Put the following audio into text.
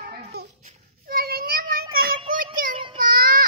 Suaranya mah kayak kucing, Pak.